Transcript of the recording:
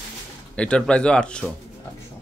এটার প্রাইসও 800। 800।